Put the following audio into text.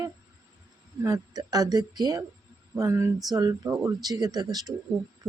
ಮತ್ತು ಅದಕ್ಕೆ ಒಂದು ಸ್ವಲ್ಪ ರುಚಿಗೆ ತಕ್ಕಷ್ಟು ಉಪ್ಪು.